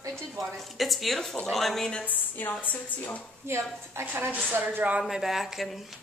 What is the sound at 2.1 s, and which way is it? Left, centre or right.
A woman's voice, left.